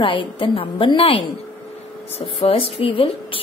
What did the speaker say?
Write the number 9. So first we will